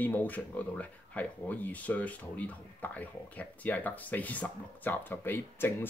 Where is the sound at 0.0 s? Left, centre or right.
Left.